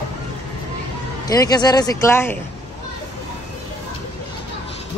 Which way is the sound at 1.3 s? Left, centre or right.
Centre.